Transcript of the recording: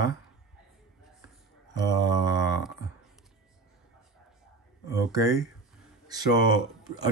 Okay. So,